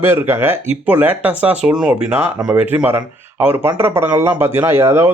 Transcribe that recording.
பேர் இருக்காங்க. இப்போ லேட்டஸ்ட்டாக சொல்லணும் அப்படின்னா நம்ம வெற்றிமாறன் அவர் பண்ணுற படங்கள்லாம் பார்த்தீங்கன்னா ஏதாவது.